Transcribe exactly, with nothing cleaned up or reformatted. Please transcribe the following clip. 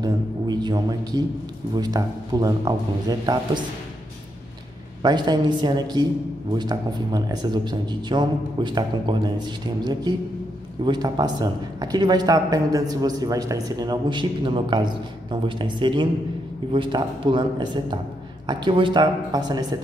O idioma aqui, vou estar pulando algumas etapas. Vai estar iniciando aqui, vou estar confirmando essas opções de idioma, vou estar concordando esses termos aqui e vou estar passando. Aqui ele vai estar perguntando se você vai estar inserindo algum chip, no meu caso não vou estar inserindo e vou estar pulando essa etapa. Aqui eu vou estar passando essa etapa.